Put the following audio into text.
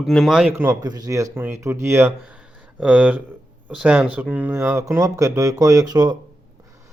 Тут немає кнопки фізичної, тут є сенсорна кнопка, до якої, якщо